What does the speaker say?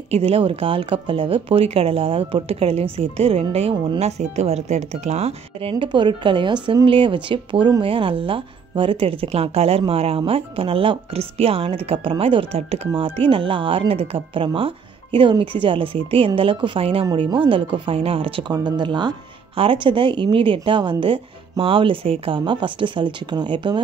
இதில் ஒரு 1/4 கப் அளவு பொரிக்கடலை, அதாவது பொட்டுக்கடலையும் சேர்த்து ரெண்டையும் ஒன்றா சேர்த்து வறுத்து எடுத்துக்கலாம். ரெண்டு பொருட்களையும் சிம்லேயே வச்சு பொறுமையாக நல்லா வறுத்து எடுத்துக்கலாம், கலர் மாறாமல். இப்போ நல்லா கிறிஸ்பியாக ஆனதுக்கப்புறமா இதை ஒரு தட்டுக்கு மாற்றி நல்லா ஆறுனதுக்கப்புறமா இதை ஒரு மிக்சி ஜாரில் சேர்த்து எந்த அளவுக்கு ஃபைனாக முடியுமோ அந்தளவுக்கு ஃபைனாக அரைச்சி கொண்டு வந்துடலாம். அரைச்சதை இமீடியட்டாக வந்து மாவில் சேர்க்காம ஃபஸ்ட்டு சலிச்சுக்கணும். எப்போவுமே.